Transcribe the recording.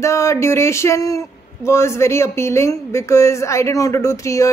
The duration was very appealing because I didn't want to do 3 years.